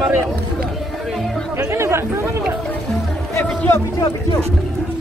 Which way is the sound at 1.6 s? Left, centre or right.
Right.